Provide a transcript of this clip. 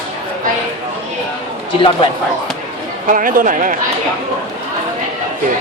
จินลอนแวน พลังให้ตัวไหนบ้างอะ โอเค